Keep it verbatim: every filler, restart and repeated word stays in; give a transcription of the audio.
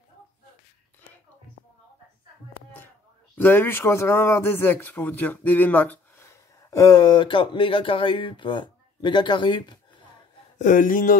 Vous avez vu, je commence vraiment à avoir des ex, pour vous dire, des V max. Euh, Méga Carapuce, Méga Carapuce, euh, Lino.